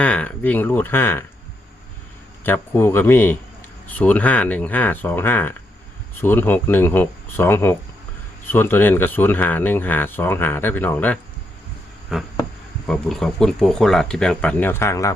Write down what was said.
5วิ่งรูด5จับคู่ก็มี 05 15 25 06 16 26ส่วนตัวเน้นก็05 15 25ได้พี่น้องได้อ ขอบคุณขอบคุณปูโคราชที่แบ่งปันแนวทางเล่า